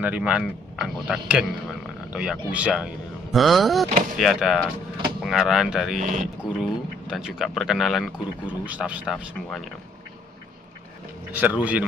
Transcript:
Penerimaan anggota geng teman-teman, atau yakuza gitu. Jadi ada pengarahan dari guru dan juga perkenalan guru-guru, staff-staff semuanya. Seru sih.